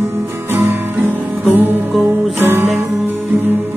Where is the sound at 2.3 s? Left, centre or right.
Right.